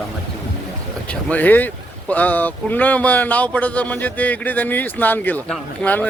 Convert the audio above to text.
अच्छा, मग हे कुंड नाव पडतं म्हणजे ते इकडे त्यांनी स्नान केलं, स्नान.